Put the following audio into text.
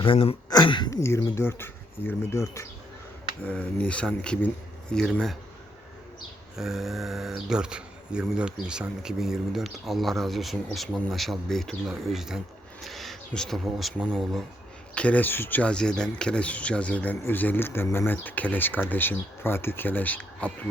Efendim 24 Nisan 2024, 24 Nisan 2024. Allah razı olsun Osman Naşal, Beytullah Özden, Mustafa Osmanoğlu, Keleş Sütcaziye'den özellikle Mehmet Keleş kardeşim, Fatih Keleş, Abdullah.